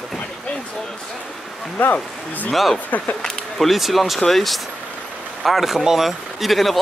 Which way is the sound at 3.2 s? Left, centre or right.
Centre.